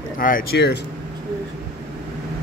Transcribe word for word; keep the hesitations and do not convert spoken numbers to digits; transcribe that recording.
All right, cheers. Cheers.